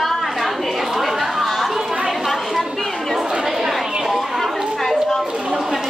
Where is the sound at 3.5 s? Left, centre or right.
Centre.